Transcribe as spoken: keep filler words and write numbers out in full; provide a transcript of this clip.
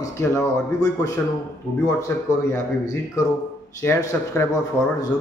इसके अलावा और भी कोई क्वेश्चन हो तो भी व्हाट्सएप करो, यहाँ पे विजिट करो, शेयर, सब्सक्राइब और फॉरवर्ड जरूर।